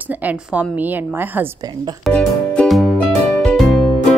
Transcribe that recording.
and for me and my husband.